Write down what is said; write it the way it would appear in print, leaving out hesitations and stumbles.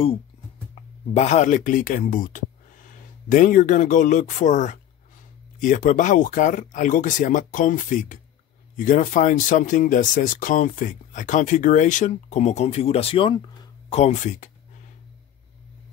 Boot. Vas a darle clic en boot. Then you're going to go look for, y después vas a buscar algo que se llama config. You're going to find something that says config, like configuration, como configuración, config.